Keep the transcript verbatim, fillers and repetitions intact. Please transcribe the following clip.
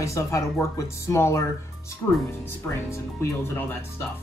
Myself how to work with smaller screws and springs and wheels and all that stuff.